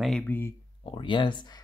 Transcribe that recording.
Maybe or yes.